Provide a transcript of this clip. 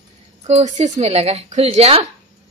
कोशिश में लगा है, खुल जा।